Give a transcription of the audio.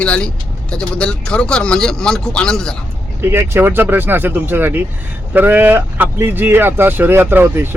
मिळाली, त्याच्याबद्दल खरोखर म्हणजे मन खूप आनंद झाला. ठीक आहे, एक शेवटचा प्रश्न असेल तुमच्यासाठी, तर आपली जी आता शौर्ययात्रा होती.